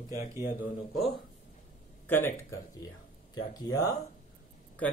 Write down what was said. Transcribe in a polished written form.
क्या किया, दोनों को कनेक्ट कर दिया। क्या किया?